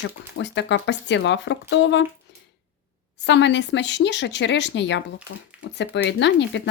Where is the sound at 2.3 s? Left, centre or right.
Left.